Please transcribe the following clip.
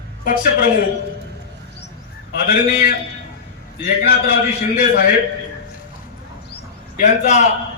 पक्षप्रमुख आदरणीय एकनाथरावजी शिंदे साहेब यांचा.